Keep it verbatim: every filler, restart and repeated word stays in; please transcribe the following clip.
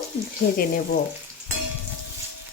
ভেজে নেব।